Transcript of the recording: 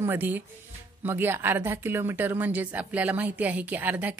मध्ये. मग या अर्धा किलोमीटर म्हणजेच आपल्याला माहिती आहे की अर्धा